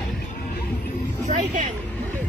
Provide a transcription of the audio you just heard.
Try again.